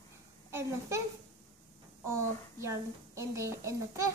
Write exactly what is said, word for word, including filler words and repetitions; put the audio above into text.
And the fifth old young in the in the fifth.